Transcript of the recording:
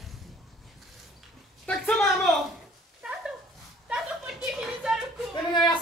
Tak co, mámo? Táto, táto, pojď mě chytit za ruku. Ne, ne, ne, já.